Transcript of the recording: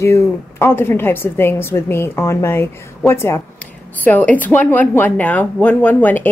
Do all different types of things with me on my WhatsApp. So it's 111 now, 1:11.